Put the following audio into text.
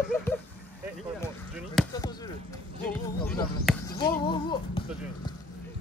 え、これもう12？めっちゃ閉じる。 12。うわうわうわ。 12。